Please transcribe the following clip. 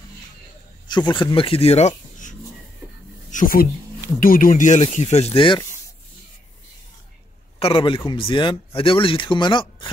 شوفوا الخدمة كي دايرة، شوفوا ال doudoune ديالها كيفاش داير. قرب لكم مزيان. هذا ولا قلت لكم أنا.